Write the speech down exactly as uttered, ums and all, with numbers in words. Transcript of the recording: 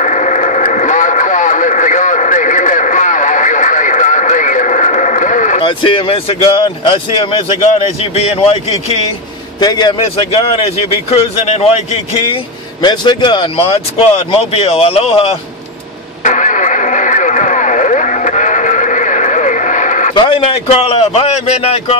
Mod Squad, Mister Gun said, get that smile off your face, I see you. I see you, Mister Gunn. I see you, Mister Gunn, as you be in Waikiki. Take it, Mister Gunn, as you be cruising in Waikiki. Mister Gunn, Mod Squad, Mobile, aloha. Bye, Nightcrawler. Bye, Midnight Crawler.